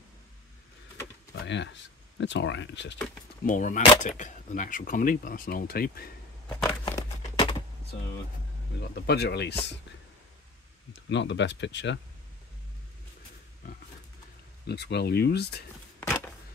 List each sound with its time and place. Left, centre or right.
1.4 s speech: left
3.4 s speech: left
6.5 s a sound: centre; by 7.6 s left
8.8 s speech: left
10.9 s speech: left
14.7 s speech: left
16.0 s a sound: centre